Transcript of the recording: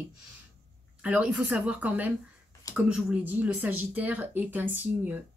Alors, il faut savoir quand même, comme je vous l'ai dit, le Sagittaire est un signe